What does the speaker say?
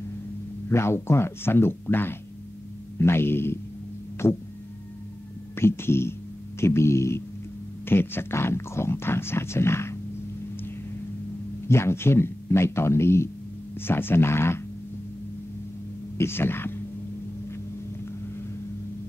เราก็สนุกได้ ใน ทุก พิธีที่มี เทศกาลของทางศาสนา อย่างเช่นในตอนนี้ ศาสนา อิสลาม